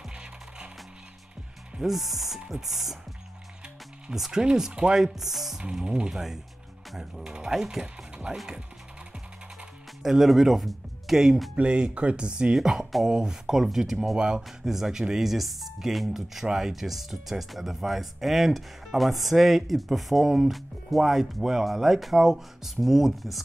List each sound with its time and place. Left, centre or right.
1.8 s speech: centre
4.1 s speech: centre
10.0 s speech: centre
11.5 s speech: right
12.5 s speech: centre